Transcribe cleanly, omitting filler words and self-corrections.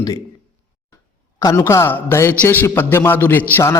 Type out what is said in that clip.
కనుక దయచేసి పద్యమాధురి ఛానల్.